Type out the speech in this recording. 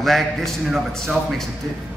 Leg. This in and of itself makes it